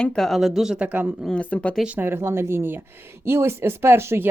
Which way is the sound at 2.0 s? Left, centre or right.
Right.